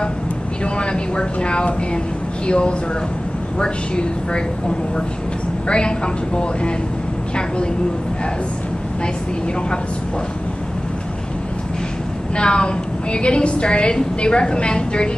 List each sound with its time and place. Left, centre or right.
0.7 s a woman's voice: left
12.4 s a woman's voice: left